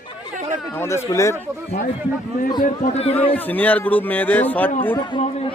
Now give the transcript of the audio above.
আমাদের স্কুলের senior group মেয়েদের শর্ট পুট।